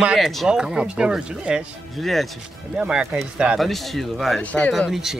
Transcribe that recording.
Juliette. Igual o filme de terror, Juliette. Juliette. É minha marca registrada. Tá no estilo, vai. Tá bonitinho.